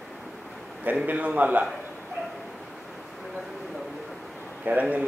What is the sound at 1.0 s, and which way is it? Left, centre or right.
Speech, right.